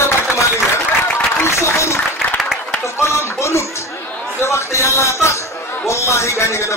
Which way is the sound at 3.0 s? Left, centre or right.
Left.